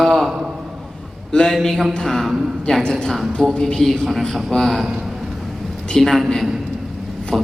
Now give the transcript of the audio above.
ก็เลยมีคำถามอยากจะถามพวกพี่ๆเขานะครับว่าที่นั่นเนี่ยฝน